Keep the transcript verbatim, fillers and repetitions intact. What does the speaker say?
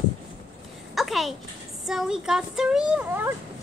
Okay, so we got three more.